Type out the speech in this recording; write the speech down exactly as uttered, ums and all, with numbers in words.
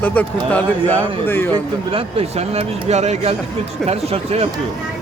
Da kurtardı bizi abi. Bu da iyi oldu. Diyecektim Bülent Bey, seninle biz bir araya geldik mi ters şase yapıyor.